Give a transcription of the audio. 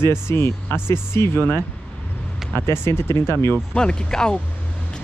Dizer assim, acessível, né? Até 130 mil. Mano, que carro.